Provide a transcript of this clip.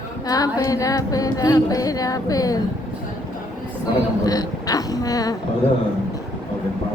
Apple, apple, apple, apple. வணக்கம். அதுதான்.